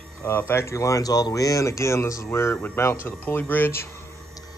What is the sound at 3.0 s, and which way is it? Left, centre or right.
Speech, left.